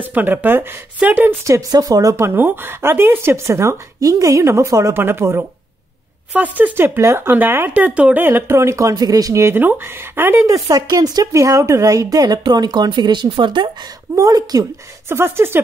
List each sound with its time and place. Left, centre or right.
0.1 s speech: right
1.4 s speech: right
2.1 s speech: right
4.9 s speech: right
6.3 s speech: right
7.0 s speech: right
9.6 s speech: right
10.4 s speech: right
11.3 s speech: right
14.1 s speech: right
15.0 s speech: right